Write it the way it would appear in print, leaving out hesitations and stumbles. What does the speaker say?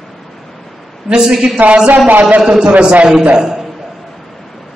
مثل که تازه مادر تو را زاییده.